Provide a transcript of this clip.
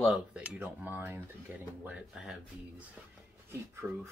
Love that you don't mind getting wet. I have these heat-proof.